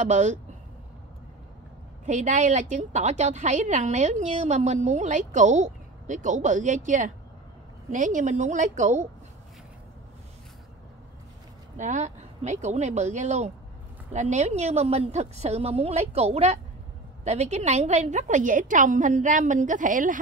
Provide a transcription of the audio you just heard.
Bự. Thì đây là chứng tỏ cho thấy rằng nếu như mà mình muốn lấy củ, cái củ bự ghê chưa? Nếu như mình muốn lấy củ đó, mấy củ này bự ghê luôn. Là nếu như mà mình thực sự mà muốn lấy củ đó, tại vì cái này rất là dễ trồng, thành ra mình có thể là.